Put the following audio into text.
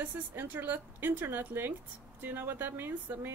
This is internet linked. Do you know what that means? That means